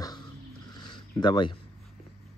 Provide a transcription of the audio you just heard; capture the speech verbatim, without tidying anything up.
Давай.